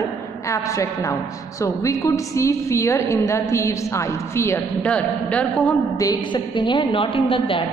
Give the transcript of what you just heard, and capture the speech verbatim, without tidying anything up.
Abstract noun. So we could see fear in the thief's eye. Fear, डर, डर को हम देख सकते हैं, not in the that.